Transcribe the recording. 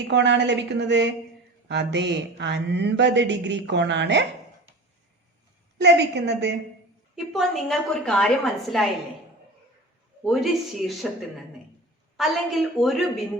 കോണാണ് ലഭിക്കുന്നത്? അതെ, 50 ഡിഗ്രി കോണാണ് ലഭിക്കുന്നത്. ഇപ്പോൾ നിങ്ങൾക്കൊരു കാര്യം മനസ്സിലായില്ലേ? ഒരു ശീർഷത്തിൽ നിന്ന് അല്ലെങ്കിൽ ഒരു ബിന്ദു.